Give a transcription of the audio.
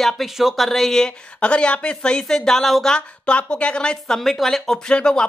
यहाँ पे शो कर रही है। अगर यहाँ पे सही से डाला होगा तो आपको क्या करना है, सबमिट वाले ऑप्शन पे।